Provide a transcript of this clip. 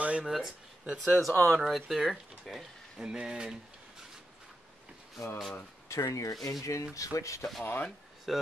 That says on right there. Okay, and then turn your engine switch to on.